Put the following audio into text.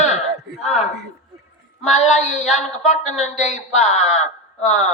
మళ్ళా ఈ వెనక పక్క నుండి.